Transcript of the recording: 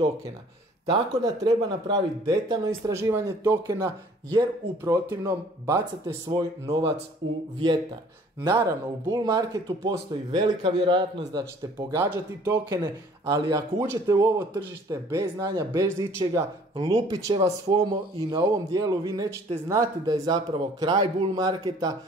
Tokena. Tako da treba napraviti detaljno istraživanje tokena jer u protivnom bacate svoj novac u vjetar. Naravno, u bull marketu postoji velika vjerojatnost da ćete pogađati tokene, ali ako uđete u ovo tržište bez znanja, bez ičega, lupit će vas FOMO i na ovom dijelu vi nećete znati da je zapravo kraj bull marketa.